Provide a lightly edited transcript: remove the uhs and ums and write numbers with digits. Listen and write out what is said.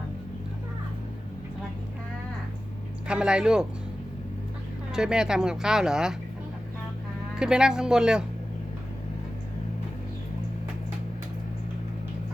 สวัสดีค่ะ ทำอะไรลูก ช่วยแม่ทำกับข้าวเหรอ ทำกับข้าวค่ะ ขึ้นไปนั่งข้างบนเร็ว